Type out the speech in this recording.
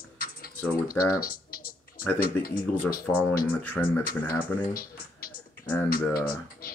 So with that, I think the Eagles are following the trend that's been happening, and